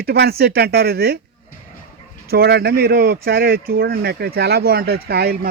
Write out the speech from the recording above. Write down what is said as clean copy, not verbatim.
చిట్టు పనస చెట్టు అంటారు ఇది. చూడండి మీరు ఒకసారి చూడండి, ఇక్కడ చాలా బాగుంటాయి కాయలు.